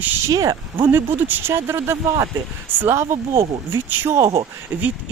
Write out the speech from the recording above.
Ще вони будуть щедро давати. Слава Богу, від чого? Від